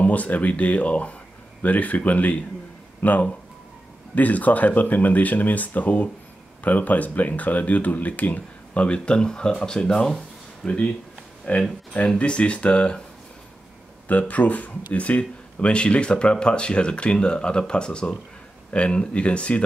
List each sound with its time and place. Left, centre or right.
0.0 s speech: left
11.5 s speech: left
12.2 s speech: left
14.0 s speech: left